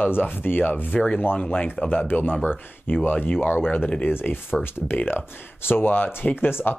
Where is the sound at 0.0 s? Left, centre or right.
Left.